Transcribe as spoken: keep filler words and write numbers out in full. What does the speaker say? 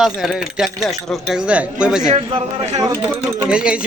আছে, ট্যাক্স দেয়, সড়ক ট্যাক্স দেয়, কই পাইছেন? এই এই।